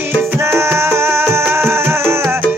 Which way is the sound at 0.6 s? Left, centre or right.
Right.